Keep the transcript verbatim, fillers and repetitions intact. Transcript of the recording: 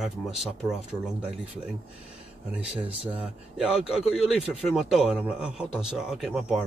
Having my supper after a long day leafleting, and he says, uh, yeah, I, I got your leaflet through my door. And I'm like, oh, hold on, sir, I'll get my biro.